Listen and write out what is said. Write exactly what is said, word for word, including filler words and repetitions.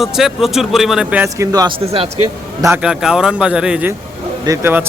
হচ্ছে প্রচুর পরিমাণে পেঁয়াজ কিন্তু আসতেছে আজকে ঢাকা কারওয়ান বাজারে। এই যে দেখতে পাচ্ছেন।